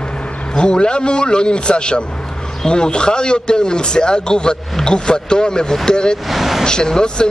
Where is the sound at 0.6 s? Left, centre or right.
Left.